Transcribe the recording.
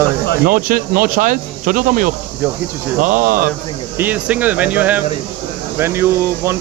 No child? Çocuk da mı yok? Yok, hiçbir şey yok. Aa, I am single. He is single. When you want.